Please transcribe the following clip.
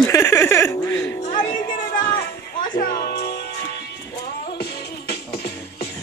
How do you get it out? Watch out.